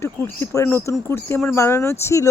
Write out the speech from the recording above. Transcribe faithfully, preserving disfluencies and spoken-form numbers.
কুর্তি পরে, নতুন কুর্তি আমার বানানো ছিল।